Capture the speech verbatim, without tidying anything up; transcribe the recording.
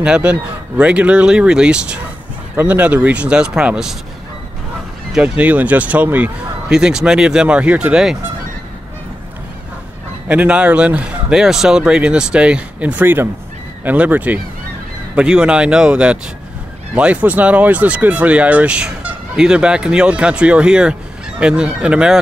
Have been regularly released from the nether regions as promised. Judge Nealon just told me he thinks many of them are here today. And in Ireland, they are celebrating this day in freedom and liberty. But you and I know that life was not always this good for the Irish, either back in the old country or here in, in America.